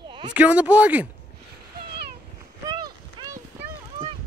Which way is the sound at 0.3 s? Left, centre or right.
Centre.